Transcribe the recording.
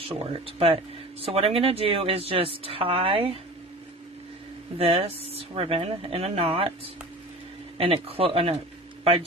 Short. But so what I'm going to do is just tie this ribbon in a knot, and by